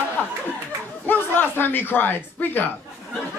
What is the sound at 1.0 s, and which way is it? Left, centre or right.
Speech, left.